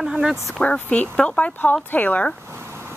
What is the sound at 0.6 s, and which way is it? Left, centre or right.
Speech, centre.